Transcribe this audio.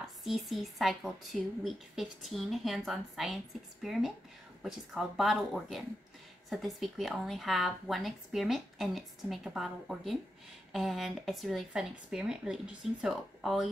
CC Cycle 2, Week 15 hands-on science experiment, which is called Bottle Organ. So this week we only have one experiment, and it's to make a bottle organ. And it's a really fun experiment, really interesting. So all